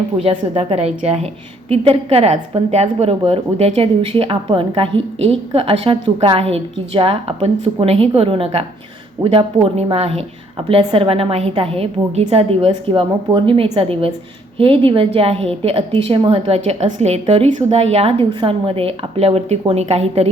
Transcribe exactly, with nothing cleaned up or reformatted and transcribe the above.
पूजासुद्धा करायची आहे, ती तर कराच, पण त्याचबरोबर उद्याच्या दिवशी आपण काही एक अशा चुका आहेत की ज्या आपण चुकूनही करू नका. उद्या पौर्णिमा आहे, आपल्या सर्वांना माहीत आहे भोगीचा दिवस किंवा मग पौर्णिमेचा दिवस, हे दिवस जे आहे ते अतिशय महत्त्वाचे असले तरीसुद्धा या दिवसांमध्ये आपल्यावरती कोणी काहीतरी.